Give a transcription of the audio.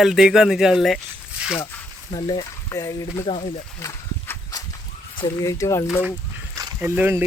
സ്ഥലത്തേക്ക് വന്നിട്ടുള്ളേ. ഇതാ, നല്ല ഇവിടുന്ന് കാണില്ല, ചെറിയായിട്ട് വെള്ളവും എല്ലാം ഉണ്ട്.